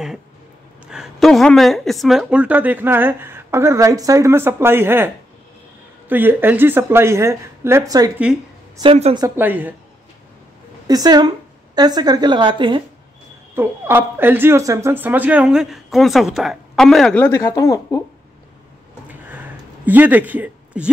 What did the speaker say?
हैं। तो हमें इसमें उल्टा देखना है। अगर राइट साइड में सप्लाई है तो ये LG supply है, लेफ्ट साइड की सैमसंग सप्लाई है। इसे हम ऐसे करके लगाते हैं तो आप LG और सैमसंग समझ गए होंगे कौन सा होता है। अब मैं अगला दिखाता हूं आपको। ये देखिए, ये।